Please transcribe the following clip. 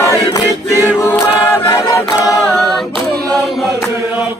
I Viti vua na gaga, bula marea.